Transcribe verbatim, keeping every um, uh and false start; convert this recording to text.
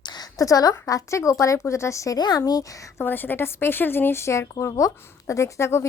তো চলো, রাত্রে গোপালের পুজোটা সেরে আমি তোমাদের সাথে একটা স্পেশাল জিনিস শেয়ার করব, তো দেখতে থাকো।